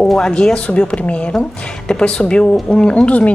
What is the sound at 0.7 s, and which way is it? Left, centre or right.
Speech, left.